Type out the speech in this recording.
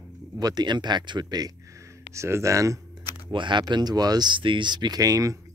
what the impact would be. So then what happened was these became